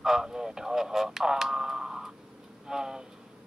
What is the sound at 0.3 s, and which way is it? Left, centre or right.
Radio, right.